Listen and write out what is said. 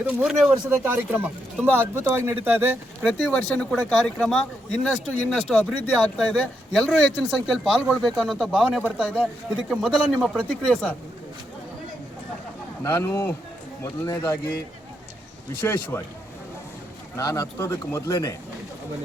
ಇದು ಮೂರನೇ ವರ್ಷದ ಕಾರ್ಯಕ್ರಮ, ತುಂಬ ಅದ್ಭುತವಾಗಿ ನಡೀತಾ ಇದೆ. ಪ್ರತಿ ವರ್ಷನೂ ಕೂಡ ಕಾರ್ಯಕ್ರಮ ಇನ್ನಷ್ಟು ಇನ್ನಷ್ಟು ಅಭಿವೃದ್ಧಿ ಆಗ್ತಾ ಇದೆ. ಎಲ್ಲರೂ ಹೆಚ್ಚಿನ ಸಂಖ್ಯೆಯಲ್ಲಿ ಪಾಲ್ಗೊಳ್ಬೇಕು ಅನ್ನೋಂಥ ಭಾವನೆ ಬರ್ತಾ ಇದೆ. ಇದಕ್ಕೆ ಮೊದಲ ನಿಮ್ಮ ಪ್ರತಿಕ್ರಿಯೆ ಸರ್. ನಾನು ಮೊದಲನೇದಾಗಿ ವಿಶೇಷವಾಗಿ ನಾನು ಹತ್ತೋದಕ್ಕೆ ಮೊದಲೇ.